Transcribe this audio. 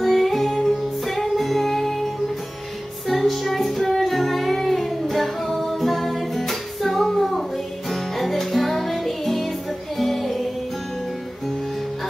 Say my name. Sunshine through the rain, the whole life so lonely, and they come and ease the pain.